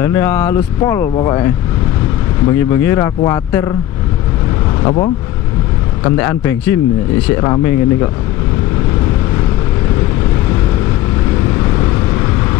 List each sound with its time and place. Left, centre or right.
0.0 s speech: centre
2.5 s speech: centre
4.8 s speech: centre